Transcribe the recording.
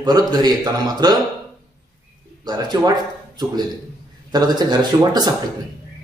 परत घरी येताना मात्र घराची वाट चुकलेली, त्याला त्याच्या घराची वाटच सापडत नाही.